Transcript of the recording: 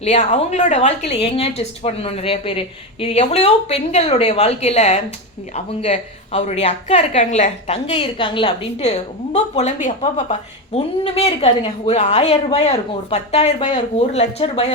இல்லையா? அவங்களோட வாழ்க்கையில் ஏங்க டெஸ்ட் பண்ணணும் நிறைய பேர். இது எவ்வளையோ பெண்களுடைய வாழ்க்கையில் அவங்க அவருடைய அக்கா இருக்காங்களே, தங்கை இருக்காங்களே அப்படின்ட்டு ரொம்ப புலம்பி அப்பா பாப்பா ஒன்றுமே இருக்காதுங்க. ஒரு 1000 ரூபாயாக இருக்கும், ஒரு 10,000 ரூபாயாக இருக்கும், 1,00,000 ரூபாயாக.